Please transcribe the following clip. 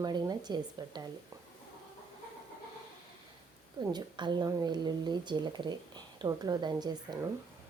అడిగినా చేసి పెట్టాలి. కొంచెం అల్లం, వెల్లుల్లి, జీలకర్ర రోట్లో దంచేసాను.